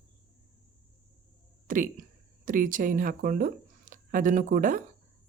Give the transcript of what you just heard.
3 3 chain ಹಾಕ್ಕೊಂಡು ಅದನ್ನು ಕೂಡ.